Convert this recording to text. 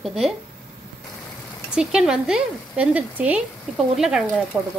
இருக்குது. சிக்கன் வந்து வெந்துடுச்சு. இப்போ உருளைக்கிழங்கு போட்டுக்கோ.